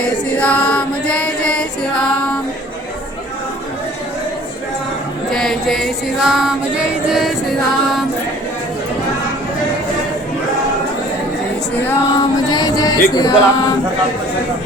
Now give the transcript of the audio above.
Shriram जय जय Shriram, जय जय Shriram, जय जय Shriram, जय Shriram, जय जय Shriram.